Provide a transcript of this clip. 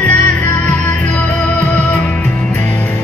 La la.